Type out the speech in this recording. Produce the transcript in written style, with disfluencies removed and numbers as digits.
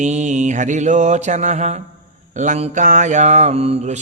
హరిలోచనః లంకాయాం.